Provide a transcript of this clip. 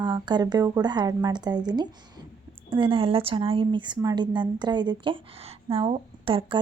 ಕರಿಬೇವು ಕೂಡ ಆ್ಯಡ್ ಮಾಡ್ತಾಯಿದ್ದೀನಿ. ಇದನ್ನು ಎಲ್ಲ ಚೆನ್ನಾಗಿ ಮಿಕ್ಸ್ ಮಾಡಿದ ನಂತರ ಇದಕ್ಕೆ ನಾವು ತರಕಾರಿ.